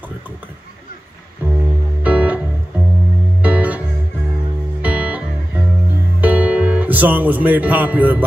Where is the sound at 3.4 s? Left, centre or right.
Centre.